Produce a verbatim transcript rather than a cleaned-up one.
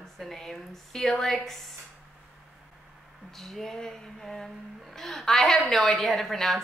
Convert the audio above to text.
The names. Felix J. I have no idea how to pronounce.